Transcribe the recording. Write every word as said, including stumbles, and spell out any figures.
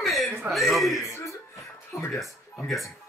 It's not Please. I'm gonna guess. I'm guessing.